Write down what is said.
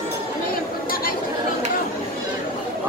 Ano yun? Punta kayo sa